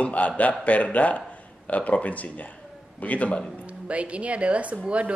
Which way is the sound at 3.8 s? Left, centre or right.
Right.